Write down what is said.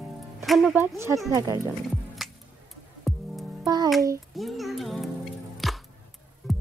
ধন্যবাদ সাথে থাকার জন্য। বাই।